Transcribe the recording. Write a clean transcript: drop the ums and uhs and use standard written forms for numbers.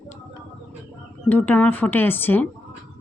দুধটা আমার ফুটে এসছে।